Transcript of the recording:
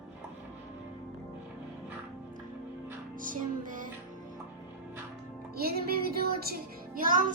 Şimdi yeni bir video çek. Yalnız.